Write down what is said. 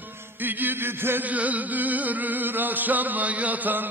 İgidi tez öldürür akşamdan yatan.